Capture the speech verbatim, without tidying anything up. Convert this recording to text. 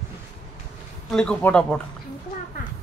लिखो फटाफट।